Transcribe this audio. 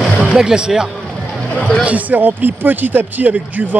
La glacière qui s'est remplie petit à petit avec du vin.